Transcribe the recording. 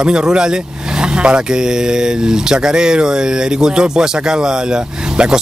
Caminos rurales para que el chacarero, el agricultor pueda sacar la